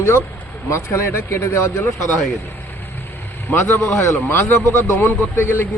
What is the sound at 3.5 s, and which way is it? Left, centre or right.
Speech, left.